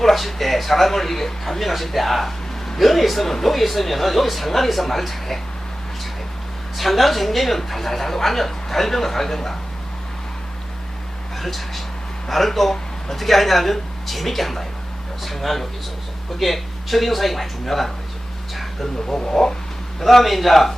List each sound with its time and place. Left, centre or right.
0.0 s a man's voice: centre
6.7 s speech: centre
11.3 s a man's voice: centre
18.5 s a sound: centre
19.0 s speech: left
20.0 s a man's voice: centre